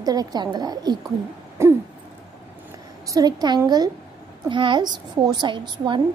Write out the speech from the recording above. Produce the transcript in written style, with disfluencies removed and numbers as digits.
The rectangle are equal. So rectangle has four sides, 1,